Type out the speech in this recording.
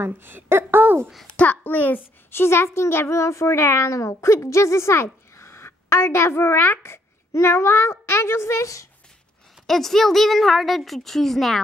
Oh, thought Liz. She's asking everyone for their animal. Quick, just decide. Aardvark, narwhal, angelfish? It feels even harder to choose now.